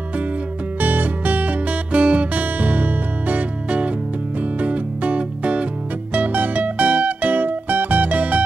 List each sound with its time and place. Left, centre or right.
0.7 s music: right